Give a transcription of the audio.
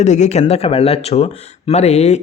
దిగి కిందకి వెళ్ళొచ్చు. మరి.